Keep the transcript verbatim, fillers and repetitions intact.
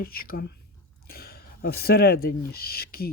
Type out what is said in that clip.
Всередині шкіра.